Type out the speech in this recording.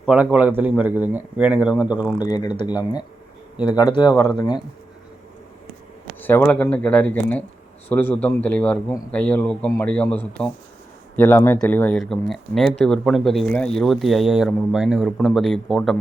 பழக்க வழக்கத்துலேயும் இருக்குதுங்க. வேணுங்கிறவங்க தொடர்பு கொண்டு கேட்டு எடுத்துக்கலாமுங்க. இதுக்கு அடுத்ததாக வர்றதுங்க செவலக்கன்று, கிடாரி கன்று. சுழி சுத்தம் தெளிவாக இருக்கும். கையால் ஊக்கம், மடிகாம்பு சுத்தம் எல்லாமே தெளிவாக இருக்குங்க. நேற்று விற்பனை பதிவில் 25,000 ரூபாய்னு விற்பனை பதிவு போட்டோம்.